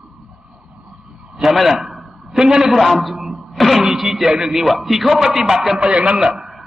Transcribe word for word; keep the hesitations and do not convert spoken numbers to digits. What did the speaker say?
ใช่ไหมล่ะถึงงั้นในกุรอานจึง มีชี้แจงเรื่องนี้ว่าที่เขาปฏิบัติกันไปอย่างนั้นน่ะ